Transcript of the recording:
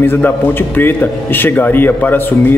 Da Ponte Preta e chegaria para assumir